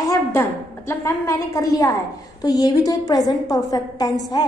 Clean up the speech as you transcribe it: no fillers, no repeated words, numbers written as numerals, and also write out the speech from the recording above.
I have done मतलब ma'am मैंने कर लिया है, तो ये भी तो एक present perfect tense है।